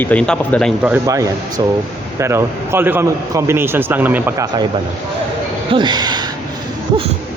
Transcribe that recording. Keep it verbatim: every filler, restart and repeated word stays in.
Dito, yung top of the line variant. So, pero color com- combinations lang naman yung pagkakaiba, no?